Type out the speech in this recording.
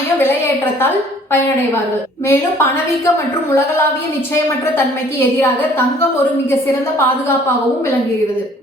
விலையேற்றத்தால் பயனடைவார்கள். மேலும் பணவீக்கம் மற்றும் உலகளாவிய நிச்சயமற்ற தன்மைக்கு எதிராக தங்கம் ஒரு மிக சிறந்த பாதுகாப்பாகவும் விளங்குகிறது.